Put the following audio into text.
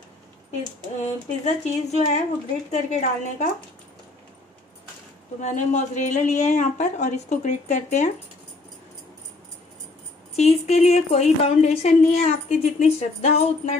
Pizza चीज़ जो है वो ग्रेट करके डालने का। तो मैंने मोज़रेला लिया है यहाँ पर और इसको ग्रेट करते हैं। चीज़ के लिए कोई बाउंडेशन नहीं है, आपकी जितनी श्रद्धा हो उतना।